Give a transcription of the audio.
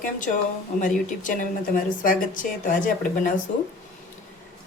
કેમ છો? અમારી યુટ્યુબ ચેનલમાં તમારું સ્વાગત છે. તો આજે આપણે બનાવશું.